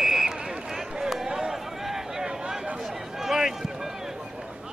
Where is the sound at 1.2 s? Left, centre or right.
Centre.